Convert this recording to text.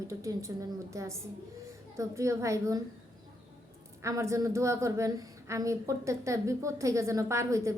একটু টেনশনের মধ্যে আছি। তো প্রিয় ভাই বোন, আমার জন্য দোয়া করবেন, আমি প্রত্যেকটা বিপদ থেকে যেন পার হইতে।